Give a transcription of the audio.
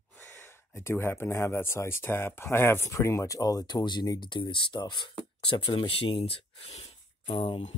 I do happen to have that size tap. I have pretty much all the tools you need to do this stuff, except for the machines.